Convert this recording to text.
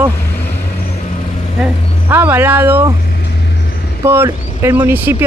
Avalado por el municipio.